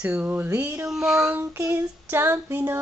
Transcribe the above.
Two little monkeys jumping.